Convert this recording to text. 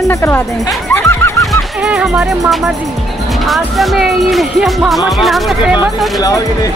न करवा दें। हैं हमारे मामा जी आश्रम में ही नहीं, हम मामा के नाम से फेमस हो चुके हैं।